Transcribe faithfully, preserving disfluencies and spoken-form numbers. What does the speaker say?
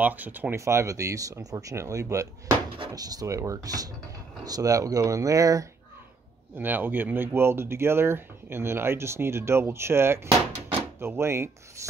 Box of twenty-five of these, unfortunately, but that's just the way it works. So that will go in there, and that will get M I G welded together. And then I just need to double check the lengths.